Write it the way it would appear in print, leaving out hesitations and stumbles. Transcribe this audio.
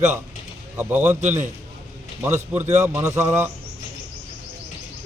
ఆ భగవంతుని మనస్ఫూర్తిగా మనసారా.